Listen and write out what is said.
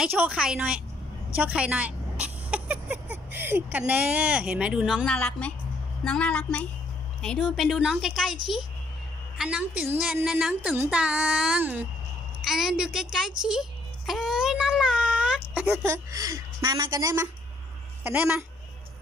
ให้โชว์ไข่หน่อย โชว์ไข่หน่อย กันเนอร์เห็นไหมดูน้องน่ารักไหม น้องน่ารักไหมไหนดูเป็นดูน้องใกล้ๆชิ อันน้องตึงเงินนะน้องตึงตัง อันนั้นดูใกล้ๆชิเอ้ยน่ารัก มามากันเนอร์มา กันเนอร์มา